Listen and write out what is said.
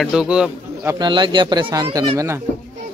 डोगो अपना लग गया परेशान करने में ना।